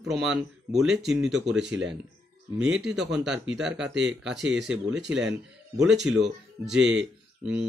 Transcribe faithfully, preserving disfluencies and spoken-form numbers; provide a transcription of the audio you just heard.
প্রমাণ বলে চিহ্নিত করেছিলেন। মেয়েটি তখন তার পিতার কাছে কাছে এসে বলেছিলেন বলেছিল যে।